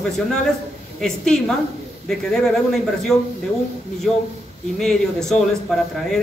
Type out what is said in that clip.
Profesionales estiman de que debe haber una inversión de 1,5 millones de soles para traer.